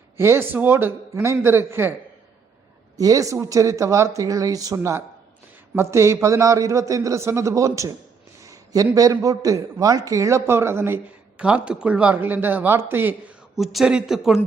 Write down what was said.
இயேசுவோடு இணைந்திருக்க இயேசு உச்சரித்த வார்த்தைகளை சொன்னார். மத்தேயு 16:25 சொன்னது போன்று, என் பேரும் போட்டு வாழ்க்கை இழப்பவர் அதனை காத்து கொள்வார்கள் என்ற வார்த்தையை உச்சரித்து கொண்டு.